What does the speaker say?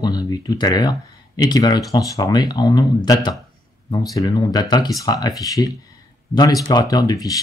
Qu'on a vu tout à l'heure et qui va le transformer en nom data. Donc c'est le nom data qui sera affiché dans l'explorateur de fichiers.